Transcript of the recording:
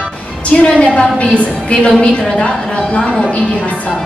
चीन र नेपाल बीच किलोमिटर र लामो इतिहास छ।